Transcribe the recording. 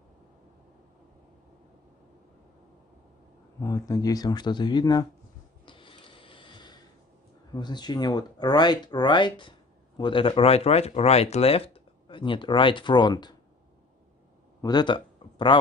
Вот, надеюсь, вам что-то видно. Значение вот right, right, вот это right, right, right, left, нет, right front. Вот это.